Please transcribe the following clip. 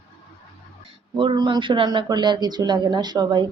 গরুর মাংস রান্না করলে আর কিছু লাগে না, সবাই।